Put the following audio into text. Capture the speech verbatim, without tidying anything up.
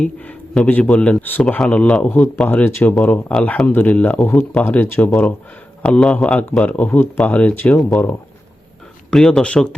নবীজি বললেন, সুবহানাল্লাহ উহুদ পাহাড়ের চেয়েও বড়, আলহামদুলিল্লাহ উহুদ পাহাড়ের চেয়েও বড়, আল্লাহ আকবার উহুদ পাহাড়ের চেয়েও বড়। প্রিয় দর্শক।